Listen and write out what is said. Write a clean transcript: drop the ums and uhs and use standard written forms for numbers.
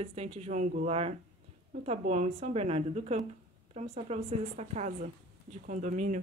Presidente João Goulart, no Taboão, em São Bernardo do Campo, para mostrar para vocês esta casa de condomínio.